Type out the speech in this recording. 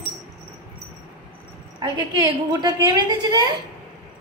কালকে কে ঘুঘুটা কে বেঁধেছে রে?